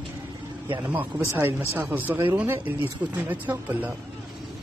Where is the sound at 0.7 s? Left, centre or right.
Right.